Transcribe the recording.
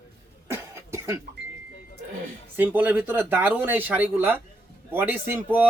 সিম্পলের ভিতরে দারুণ এই শাড়িগুলা, বডি সিম্পল।